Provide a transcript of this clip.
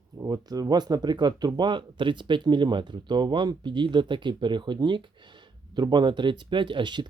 От у вас, наприклад, труба 35 мм, то вам підійде такий переходник. Труба на 35, а щітка.